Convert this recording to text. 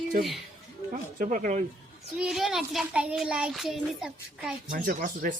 చెప్పు, చెప్పు అక్కడ పోయి. వీడియో నచ్చినట్లయితే లైక్ చేయండి, సబ్స్క్రైబ్. మంచిగా ఫస్ట్.